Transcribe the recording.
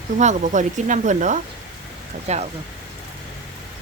ซุมเฮาก็บ่ค่อยได้กินนำเพิ่นดอก ข้าวเจ้าก็